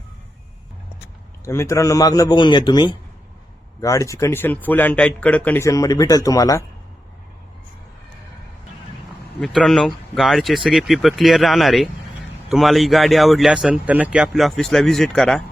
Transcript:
तर मित्रांनो, मागणं बघून घ्या तुम्ही. गाडीची condition full and tight, कडक कंडिशनमध्ये भेटेल तुम्हाला. मित्रांनो, गाडीचे सगळे पेपर क्लिअर राहणार आहे. तुम्हाला ही गाडी आवडली असेल तर नक्की आपल्या ऑफिसला व्हिजिट करा.